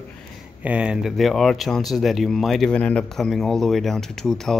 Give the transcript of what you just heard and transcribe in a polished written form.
And there are chances that you might even end up coming all the way down to 2,000.